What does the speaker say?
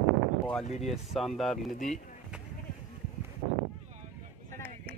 वो आ ली रही है शानदार नदी।